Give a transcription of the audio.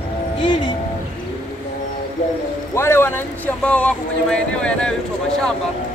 Ili wale wananchi ambao wako kwenye maeneo yanayoitwa mashamba.